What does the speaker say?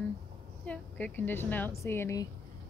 Yeah, good condition. I don't see any